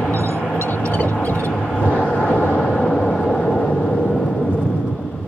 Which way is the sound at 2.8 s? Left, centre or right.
Centre.